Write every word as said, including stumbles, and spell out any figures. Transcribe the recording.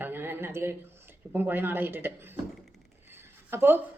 ഞാൻ അങ്ങനെ അധികം ഇപ്പം കുറേ നാളായി ഇട്ടിട്ട്. അപ്പോൾ.